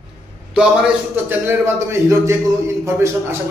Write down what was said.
তো আমার এই ছোট্ট চ্যানেলের মাধ্যমে হিরোর যে কোনো ইনফরমেশন আশা।